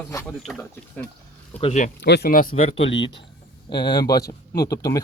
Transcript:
Знаходиться датчик. Син. Покажи. Ось у нас вертоліт. Бачимо. Ну, тобто.